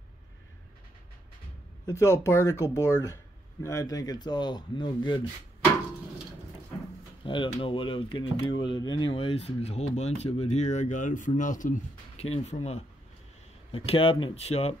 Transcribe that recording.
It's all particle board. I think it's all no good. I don't know what I was going to do with it anyways. There's a whole bunch of it here. I got it for nothing. Came from a cabinet shop.